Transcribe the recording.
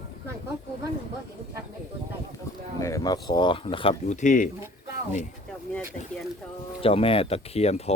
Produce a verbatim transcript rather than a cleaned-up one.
นั่นของกูมันบ่เห็นชัดในตัวใจ นี่มาขอนะครับอยู่ที่ นี่ เจ้าแม่ตะเคียนทอง เจ้าแม่ตะเคียนทอง